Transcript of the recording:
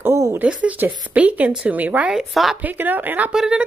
Ooh, this is just speaking to me, right? So I pick it up and I put it in the